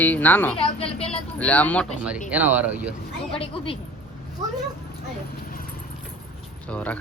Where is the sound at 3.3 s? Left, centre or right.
Left.